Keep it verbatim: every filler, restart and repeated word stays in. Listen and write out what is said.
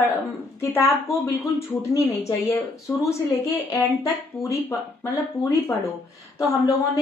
किताब को बिल्कुल छूटनी नहीं चाहिए, शुरू से लेके एंड तक पूरी मतलब पूरी पढ़ो। तो हम लोगों ने।